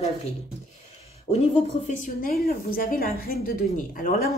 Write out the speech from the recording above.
D'avril. Au niveau professionnel, vous avez la reine de denier. Alors là,